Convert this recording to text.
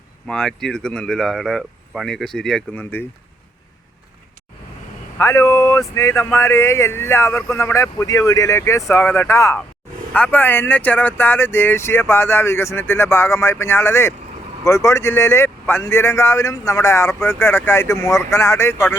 മാറ്റിയെടുക്കുന്നുണ്ട്, അവിടെ പണിയൊക്കെ ശരിയാക്കുന്നുണ്ട്. ഹലോ സ്നേഹിതന്മാരെ, എല്ലാവർക്കും നമ്മുടെ പുതിയ വീഡിയോയിലേക്ക് സ്വാഗതം കേട്ടോ. അപ്പൊ NH 66 ദേശീയപാത വികസനത്തിന്റെ ഭാഗമായി ഇപ്പം ഞാനുള്ളത് കോഴിക്കോട് ജില്ലയിലെ പന്തീരങ്കാവിനും നമ്മുടെ അറപ്പുകൾക്ക് ഇടക്കായിട്ട് മൂർക്കനാട്.